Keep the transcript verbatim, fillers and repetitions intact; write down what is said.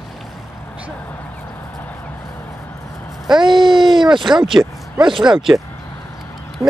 Hé, waar is vrouwtje? Waar is vrouwtje?